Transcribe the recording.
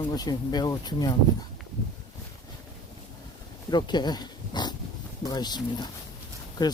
것이 매우 중요합니다. 이렇게 가 있습니다. 그래서.